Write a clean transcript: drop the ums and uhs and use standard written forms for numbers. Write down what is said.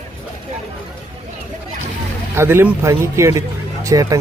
അതിലും ഭംഗിക്ക് വേണ്ടി ചേട്ടൻ.